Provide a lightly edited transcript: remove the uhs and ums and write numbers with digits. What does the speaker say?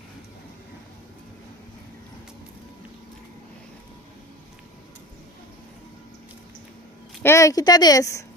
এই, কিতা দেস?